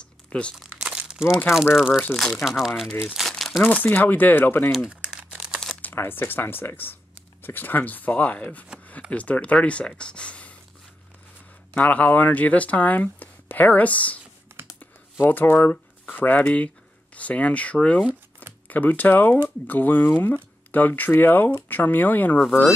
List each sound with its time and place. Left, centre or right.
0.3 s speech: centre
0.6 s crumpling: centre
1.5 s speech: left
1.9 s speech: left
2.1 s speech: centre
3.1 s crumpling: centre
3.6 s speech: left
4.7 s crumpling: centre
5.8 s speech: left
11.7 s speech: centre
14.5 s computer keyboard: right
15.2 s speech: left